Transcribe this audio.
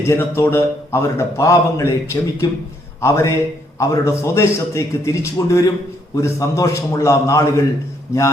ജനത്തോട് അവരുടെ പാപങ്ങളെ ക്ഷമിക്കും, അവരെ അവരുടെ സ്വദേശത്തേക്ക് തിരിച്ചു കൊണ്ടുവരും. ഒരു സന്തോഷമുള്ള നാളുകൾ ഞാൻ.